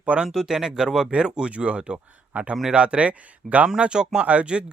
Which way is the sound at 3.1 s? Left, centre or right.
Right.